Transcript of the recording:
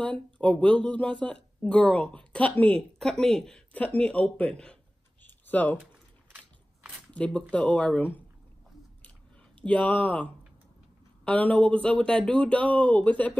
Or will lose my son. Girl, cut me, cut me, cut me open. So they booked the OR room. Y'all, I don't know what was up with that dude though, with the